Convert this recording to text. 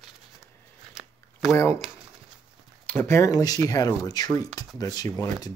Well, apparently she had a retreat that she wanted to